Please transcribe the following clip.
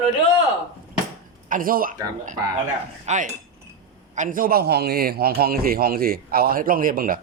เด้อ อันโซ่ จัดป่า พอแล้ว ไอ้อันโซ่บางห้องนี่ห้องสิห้องสิเอาลองเรียกเบิ่งเด้อ